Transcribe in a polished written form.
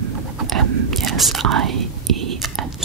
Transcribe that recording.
M, yes, I E S.